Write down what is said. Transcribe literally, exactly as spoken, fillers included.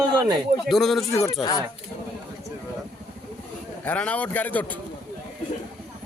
দুজনে চুরি করছস। এরা না ওঠ, গাড়ি তোট।